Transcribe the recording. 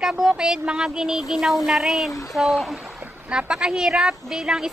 Kabukid, mga giniginaw na rin. So, napakahirap bilang